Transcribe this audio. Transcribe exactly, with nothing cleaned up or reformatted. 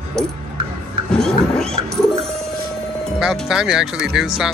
About the time you actually do something.